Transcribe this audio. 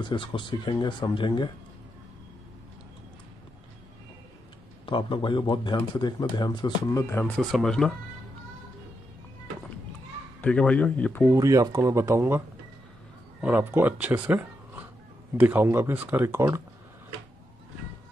से इसको सीखेंगे, समझेंगे। तो आप लोग भाइयों बहुत ध्यान से देखना, ध्यान से सुनना, ध्यान से समझना, ठीक है भाइयों। ये पूरी आपको मैं बताऊंगा और आपको अच्छे से दिखाऊंगा भी इसका रिकॉर्ड।